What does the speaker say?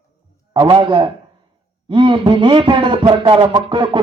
ಅವಾಗ ಈ ನೀ ಬೇಡದ ಪ್ರಕಾರ ಮಕ್ಕಳು.